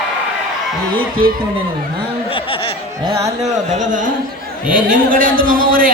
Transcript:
ಈ ಕೇಕ್ ನೋಡಿ. ಹಾ, ಏ ಅಲ್ಲಿ ದಗದ. ಏ, ನಿಮ್ ಕಡೆ ಅಂತೂ ಮಮ್ಮವರೇ.